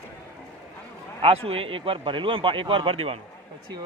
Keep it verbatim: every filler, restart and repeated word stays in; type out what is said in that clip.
આ શું એ એકવાર ભરેલું હોય ને, એકવાર ભરી દેવાનું. પછી.